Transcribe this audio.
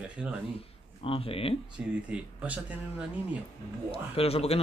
Dijeron a mí. Ah, sí. Sí, dice, ¿vas a tener una niña? Buah. Pero eso porque no.